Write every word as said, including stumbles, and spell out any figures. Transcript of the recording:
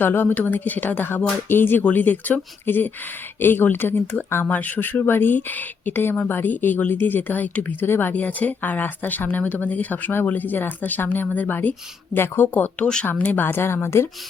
চলো আমি তোমাদেরকে সেটাও দেখাবো। আর এই যে গলি দেখছো, এই যে এই গলিটা কিন্তু আমার শ্বশুর বাড়ি, এটাই আমার বাড়ি। এই গলি দিয়ে যেতে হয়, একটু ভিতরে বাড়ি আছে। আর রাস্তার সামনে আমি তোমাদেরকে সবসময় বলেছি যে রাস্তার সামনে আমাদের বাড়ি। দেখো কত সামনে বাজার আমাদের।